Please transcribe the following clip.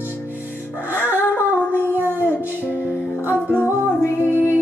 I'm on the edge of glory.